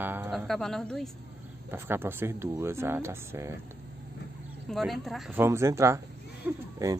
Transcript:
Pra ficar pra nós duas. Pra ficar pra vocês duas, ah, tá certo. Bora entrar. Vamos entrar.